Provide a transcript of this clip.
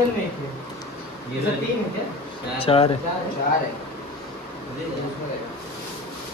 में एक है। तीन है क्या? चार है। चार है।